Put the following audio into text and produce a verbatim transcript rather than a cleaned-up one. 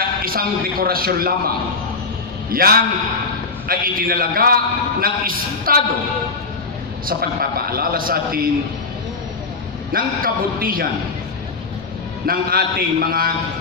Isang dekorasyon lamang. Yan ay itinalaga ng Estado sa pagpapaalala sa atin ng kabutihan ng ating mga.